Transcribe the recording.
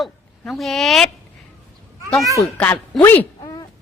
น้องเพชร ต้องฝึกกันอุ้ย